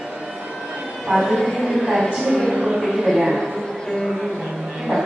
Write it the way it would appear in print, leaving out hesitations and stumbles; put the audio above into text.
പാർവതി ദേവി ഒരു കരച്ചിൽ കേട്ട് പുറത്തേക്ക് വരികയാണ്. കേട്ടോ.